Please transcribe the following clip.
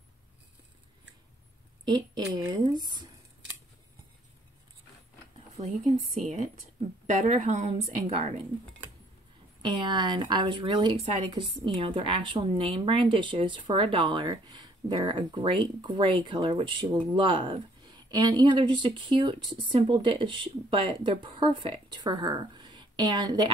It is, hopefully you can see it, Better Homes and Garden. And I was really excited because, you know, they're actual name brand dishes for $1. They're a great gray color, which she will love. And, you know, they're just a cute, simple dish, but they're perfect for her. And they